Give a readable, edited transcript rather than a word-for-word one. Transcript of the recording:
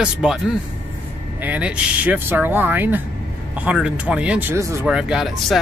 This button, and it shifts our line 120 inches is where I've got it set.